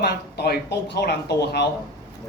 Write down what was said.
มาต่อยตบเข้าลำตัวเขา